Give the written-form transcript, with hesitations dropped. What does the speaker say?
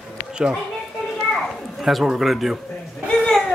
So that's what we're gonna do.